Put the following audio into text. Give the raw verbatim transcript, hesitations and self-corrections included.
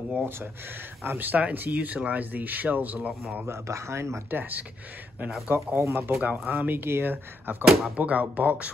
Water. I'm starting to utilize these shelves a lot more that are behind my desk, and I've got all my Bugout army gear, I've got my bug out box.